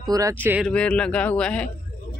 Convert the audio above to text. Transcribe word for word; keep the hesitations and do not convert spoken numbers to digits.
पूरा chair where लगा हुआ है।